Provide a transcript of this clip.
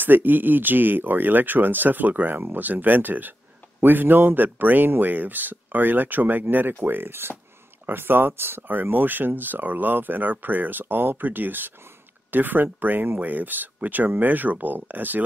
The EEG, or electroencephalogram, was invented, we've known that brain waves are electromagnetic waves. Our thoughts, our emotions, our love, and our prayers all produce different brain waves which are measurable as